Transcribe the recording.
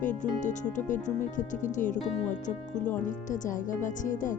Bedroom, তো ছোট বেডরুমের ক্ষেত্রে কিন্তু এরকম ওয়ার্ড্রপগুলো অনেকটা জায়গা বাঁচিয়ে দেয়।